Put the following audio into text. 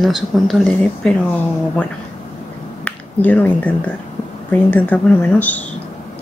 No sé cuánto leeré, pero bueno, yo lo voy a intentar. Voy a intentar por lo menos.